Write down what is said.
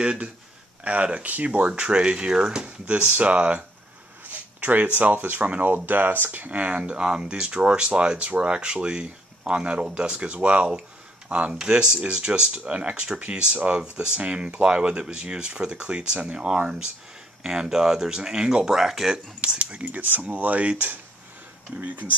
Did add a keyboard tray here. This tray itself is from an old desk, and these drawer slides were actually on that old desk as well. This is just an extra piece of the same plywood that was used for the cleats and the arms. And there's an angle bracket. Let's see if I can get some light. Maybe you can